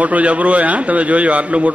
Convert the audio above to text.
મોટું જબરું હોય. હા, તમે જોજો આટલું મોટું.